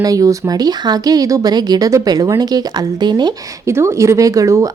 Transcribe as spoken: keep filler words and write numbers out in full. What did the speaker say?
Use ಮಾಡಿ. ಹಾಗೆ ಇದು ಬರೀ ಗಿಡದ ಬೆಳವಣಿಗೆಗೆ ಅಲ್ಲದೇನೆ ಇದು ಇರುವೆಗಳು.